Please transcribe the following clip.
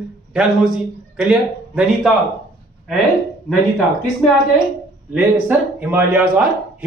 Dalhousie. Clear? Nainital and Nainital किस में आते हैं? लेसर हिमालयाज और।